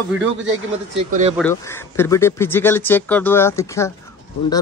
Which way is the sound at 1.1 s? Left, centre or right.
Right.